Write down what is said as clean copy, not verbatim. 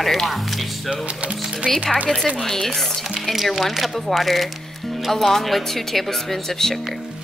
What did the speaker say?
3 packets of yeast in your 1 cup of water, along with 2 tablespoons of sugar.